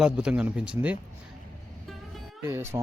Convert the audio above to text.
అద్భుతంగా అనిపించింది.